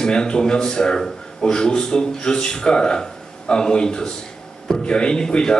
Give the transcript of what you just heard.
O meu servo, o justo justificará a muitos, porque a iniquidade.